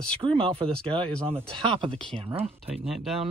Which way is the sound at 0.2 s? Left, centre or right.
Centre.